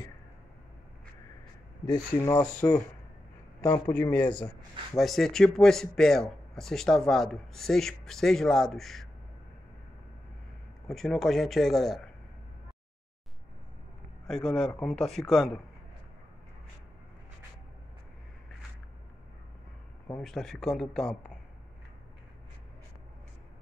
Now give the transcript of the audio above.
Desse nosso tampo de mesa. Vai ser tipo esse pé, ó, sextavado, seis lados. Continua com a gente aí, galera. Aí, galera, como tá ficando? Como está ficando o tampo?